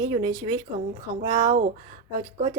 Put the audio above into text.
อยู่ในชีวิตของเรา เราก็จะ